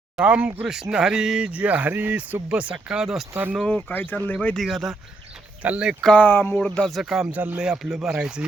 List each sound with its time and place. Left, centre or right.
0.2 s speech: centre
3.6 s speech: centre
4.5 s speech: centre
5.6 s speech: centre
6.1 s speech: left
6.7 s speech: centre
7.3 s speech: centre